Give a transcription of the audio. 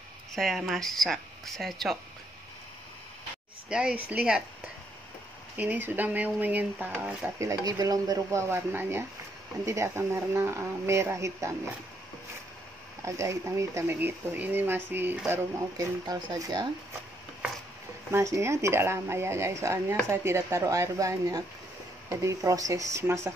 Saya masak, saya cok. Guys, lihat. Ini sudah mau mengental, tapi lagi belum berubah warnanya. Nanti dia akan warna merah hitam ya. Agak hitam-hitam begitu. Ini masih baru mau kental saja. Masaknya tidak lama ya guys, soalnya saya tidak taruh air banyak. Jadi proses masak.